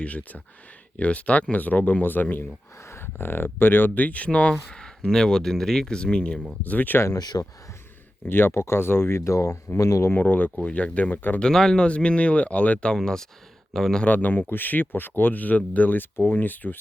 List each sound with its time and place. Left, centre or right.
0.0 s speech: left
2.8 s speech: left
4.7 s speech: centre
6.0 s speech: left
6.6 s speech: left
8.2 s speech: left
9.7 s speech: left
10.2 s speech: left
10.6 s speech: left
11.1 s speech: left
11.3 s speech: centre
11.9 s speech: left
13.7 s speech: centre
14.0 s speech: left